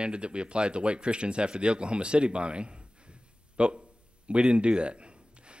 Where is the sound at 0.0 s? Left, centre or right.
Right.